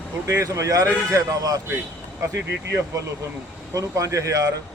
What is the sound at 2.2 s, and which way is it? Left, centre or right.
A man's voice, right.